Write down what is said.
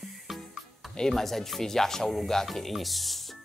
Ei, mas é difícil de achar o lugar aqui. Isso.